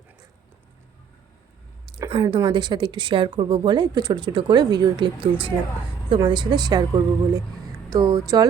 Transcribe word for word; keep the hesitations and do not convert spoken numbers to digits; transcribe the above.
আর তোমাদের সাথে একটু শেয়ার করব বলে একটু ছোটো ছোটো করে ভিডিওর ক্লিপ তুলছিলাম, তোমাদের সাথে শেয়ার করব বলে। তো চলো।